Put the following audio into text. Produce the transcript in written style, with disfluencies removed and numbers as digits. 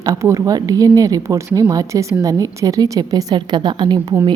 అపూర్వ DNA రిపోర్ట్స్ని మార్చేసిందని cherry చెప్పేశాడు కదా అని భూమి.